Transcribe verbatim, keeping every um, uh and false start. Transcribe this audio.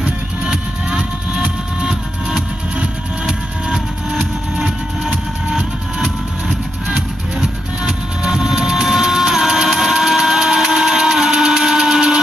(no speech)